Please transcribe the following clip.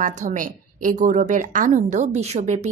মাধ্যমে। এ গৌরবের আনন্দ বিশ্বব্যাপী।